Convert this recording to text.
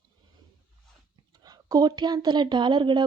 ಕೋಟ್ಯಂತರ ಡಾಲರ್ಗಳ.